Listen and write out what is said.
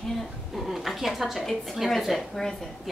I can't touch it. Where is it? Where is it?